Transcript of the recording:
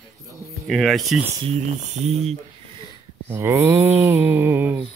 Oh.